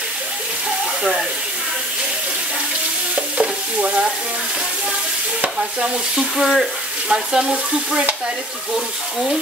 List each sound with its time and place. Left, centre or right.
3.3 s stir: right
5.6 s frying: centre
7.1 s stir: centre